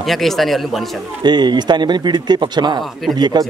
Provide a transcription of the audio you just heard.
यहाँको स्थानीयहरूले भनिसक्यो। ए, स्थानीय पनि पीडितकै पक्षमा उभिएका।